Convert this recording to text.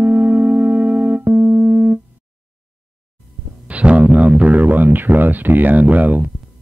Song number 1, Trusty and Well.